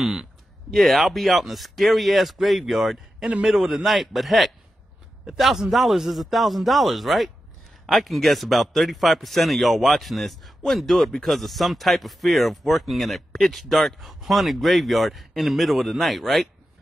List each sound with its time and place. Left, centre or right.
0.0 s speech: centre
3.3 s a man's voice: centre